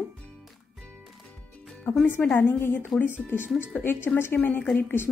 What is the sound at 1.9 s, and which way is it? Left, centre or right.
A woman's voice, left.